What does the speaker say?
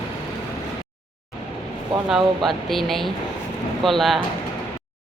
কলাও বাদ দিই নাই, কলা।